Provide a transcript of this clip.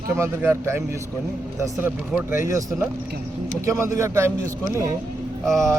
ముఖ్యమంత్రి గారు టైం తీసుకొని దసరా బిఫోర్ ట్రై చేస్తున్నా, ముఖ్యమంత్రి గారు టైం తీసుకొని.